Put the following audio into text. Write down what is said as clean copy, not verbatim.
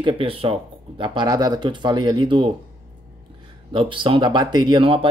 Pessoal, da parada que eu te falei ali da opção da bateria não aparecer.